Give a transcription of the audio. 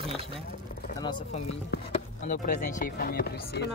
Gente, né? Da nossa família. Mandou um presente aí pra minha princesa.